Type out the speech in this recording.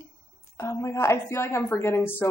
Oh my god, I feel like I'm forgetting so